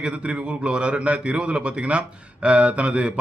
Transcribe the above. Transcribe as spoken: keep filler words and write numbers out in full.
திருப்பி ஊருக்குள்ள வராரு. ரெண்டாயிரத்தி இருபதுல பாத்தீங்கன்னா தனது